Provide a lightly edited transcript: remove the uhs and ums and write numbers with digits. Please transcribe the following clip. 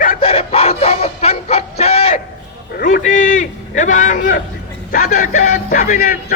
ভারতে অবস্থান করছে, রুটি এবং যাদেরকে জামিনের।